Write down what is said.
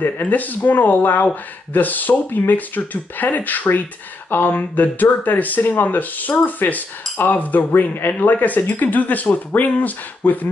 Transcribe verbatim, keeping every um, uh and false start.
And this is going to allow the soapy mixture to penetrate um, the dirt that is sitting on the surface of the ring. And like I said, you can do this with rings, with